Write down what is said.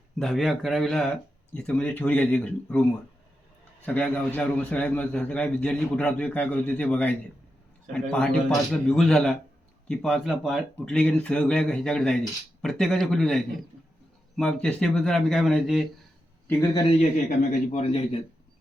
10वी 11वीला इथं म्हणजे ठेवून घ्यायचे रूमवर, सगळ्या गावातल्या रूम, सगळ्या विद्यार्थी कुठं राहतोय, काय करतोय ते बघायचे. आणि पहाटे 5ला बिगुल झाला की 5ला उठले की सगळ्या ह्याच्याकडे जायचे, प्रत्येकाच्या खोलीत जायचे. मग चेष्टेबद्दल आम्ही काय म्हणायचे, टिंगल करायची एकामेकाची पोरांच्या ह्याच्यात.